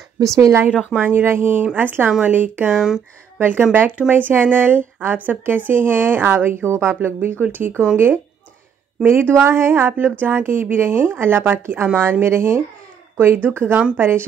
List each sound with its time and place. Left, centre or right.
0.2 s speech: right
0.9 s a woman's voice: right
1.2 s speech: right
2.0 s a woman's voice: right
2.3 s a woman's voice: right
2.7 s speech: centre
3.3 s a woman's voice: right
5.4 s speech: right
9.0 s speech: right